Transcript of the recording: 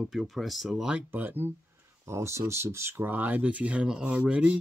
Hope you'll press the like button. Also subscribe if you haven't already.